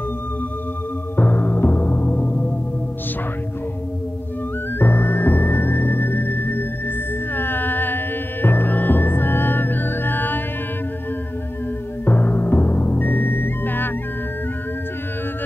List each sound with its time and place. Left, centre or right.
1.1 s music: left
4.7 s music: left
12.0 s music: left